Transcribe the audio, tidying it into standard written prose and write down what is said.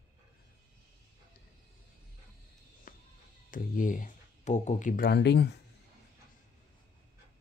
तो ये पोको की ब्रांडिंग।